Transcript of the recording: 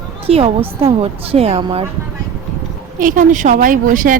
কি অবস্থা হচ্ছে আমার। এখানে সবাই বসে।